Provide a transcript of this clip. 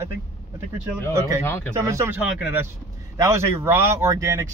I think we're chilling. Yo, okay. Honking, someone's honking at us. That was a raw organic.